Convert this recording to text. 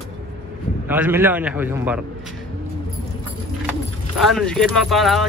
لازم الا أنا احوزهم برا. أنا ايش قد ما طالع.